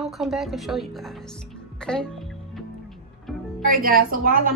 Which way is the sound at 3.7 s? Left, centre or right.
Right.